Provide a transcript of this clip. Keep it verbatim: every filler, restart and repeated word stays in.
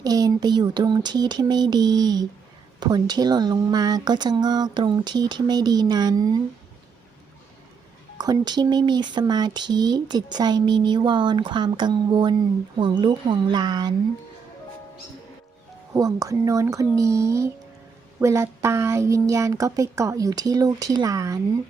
เอนไปอยู่ตรงที่ที่ไม่ดี ผลที่หล่นลงมาก็จะงอกตรงที่ที่ไม่ดีนั้น คนที่ไม่มีสมาธิจิตใจมีนิวรณ์ความกังวล ห่วงลูกห่วงหลาน ห่วงคนโน้นคนนี้ เวลาตายวิญญาณก็ไปเกาะอยู่ที่ลูกที่หลาน